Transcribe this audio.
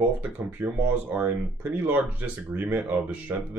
Both the computer models are in pretty large disagreement of the strength of